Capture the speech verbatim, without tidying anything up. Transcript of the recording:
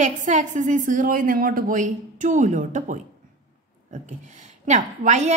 X axis ഈ സീറോയിൽ നിന്ന് എങ്ങോട്ട് പോയി? ടൂവിലോട്ട് പോയി. Okay, now Y.